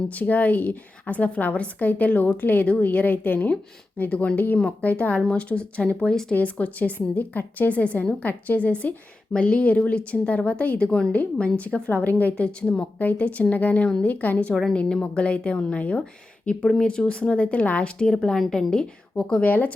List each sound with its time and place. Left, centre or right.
0.1 s a woman's voice: centre